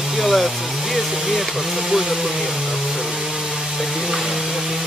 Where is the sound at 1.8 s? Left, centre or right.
Centre.